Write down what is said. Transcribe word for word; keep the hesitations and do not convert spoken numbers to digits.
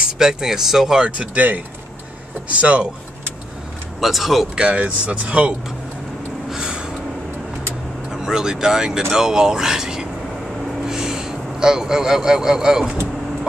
Expecting it so hard today. So, let's hope, guys. Let's hope. I'm really dying to know already. Oh, oh, oh, oh, oh, oh.